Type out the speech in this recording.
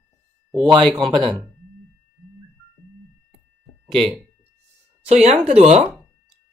Y component. Okay. So yang kedua,